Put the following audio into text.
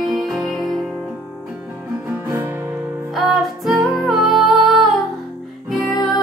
After all, you.